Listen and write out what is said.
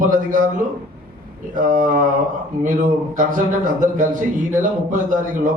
అధికారులు, మీరు కన్సల్టెంట్ అందరు కలిసి ఈ నెల 30 తారీఖు లోపల.